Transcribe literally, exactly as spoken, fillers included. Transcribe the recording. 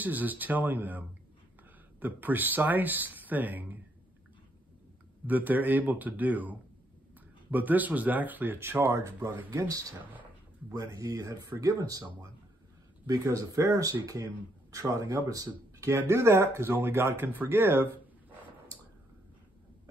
Jesus is telling them the precise thing that they're able to do, but this was actually a charge brought against him when he had forgiven someone, because a Pharisee came trotting up and said, you can't do that because only God can forgive.